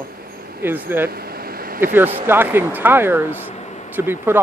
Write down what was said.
Is that if you're stocking tires to be put